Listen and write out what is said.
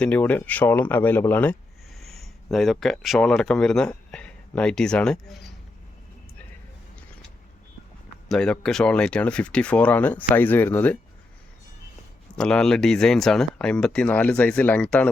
ഇതിന്റെ കൂടെ ഷോളും അവൈലബിൾ ആണ്. ഇതൊക്കെ ഷോളടക്കം വരുന്ന നൈറ്റീസാണ്. ഇതൊക്കെ ഷോൾ നൈറ്റിയാണ്. 54 ആണ് സൈസ് വരുന്നത്. നല്ല നല്ല ഡിസൈൻസ് ആണ്. 54 സൈസ് ലെങ്ത്താണ്.